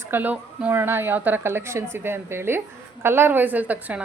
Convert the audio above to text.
ನೋಡೋಣ ಯಾವ ಥರ ಕಲೆಕ್ಷನ್ಸ್ ಇದೆ ಅಂತೇಳಿ. ಕಲರ್ ವೈಸಲ್ಲಿ ತಕ್ಷಣ.